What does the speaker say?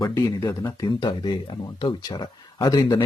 ಬಡ್ಡಿ ಏನಿದೆ ಅದನ್ನ ತಿಂತಾ ಇದೆ ಅನ್ನುವಂಥ ವಿಚಾರ. ಆದ್ರಿಂದ.